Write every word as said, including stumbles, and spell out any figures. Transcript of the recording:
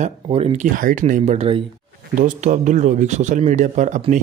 और इनकी हाइट नहीं बढ़ रही। दोस्तों, अब्दुल रोबिक सोशल मीडिया पर अपनी।